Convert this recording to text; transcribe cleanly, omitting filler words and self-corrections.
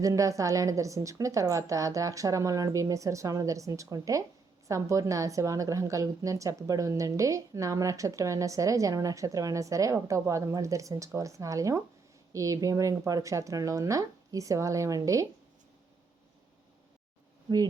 మిథున రాశి ఆలయాన్ని దర్శించుకుని తర్వాత ద్రాక్షారామంలోని భీమేశ్వర స్వామిని దర్శించుకుంటే సంపూర్ణ శివానుగ్రహం కలుగుతుందని చెప్పబడి ఉందండి. నామ నక్షత్రమైనా సరే జన్మ నక్షత్రమైనా సరే ఒకటో పాదం వాళ్ళు దర్శించుకోవాల్సిన ఆలయం ఈ భీమలింగపాడు క్షేత్రంలో ఉన్న ఈ శివాలయం అండి.